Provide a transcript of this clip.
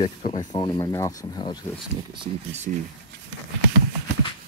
I can put my phone in my mouth somehow to make it so you can see.